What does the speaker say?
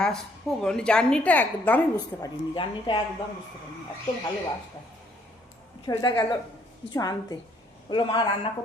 বাস খুব মানে জার্নিটা একদমই বুঝতে পারিনি, জার্নিটা একদম বুঝতে পারিনি, এত ভালো বাসটা। ছেলেটা গেল কিছু আনতে, বললো মা রান্না।